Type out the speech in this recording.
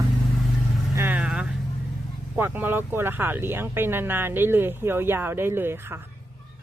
กวักมรกตอะค่ะเลี้ยงไปนานๆได้เลย ยาวๆได้เลยค่ะ